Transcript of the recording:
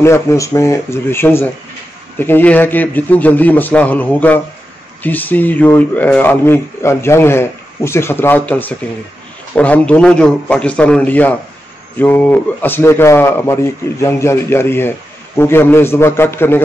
अपने उसमें रिजर्वेशंस हैं, लेकिन ये है कि जितनी जल्दी मसला हल होगा, तीसरी जो आलमी जंग है उससे ख़तरात टल सकेंगे। और हम दोनों जो पाकिस्तान और इंडिया जो असले का हमारी जंग जारी है, क्योंकि हमने इस दफ़ा कट करने का।